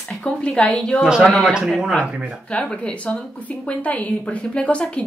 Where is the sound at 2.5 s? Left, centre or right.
Centre.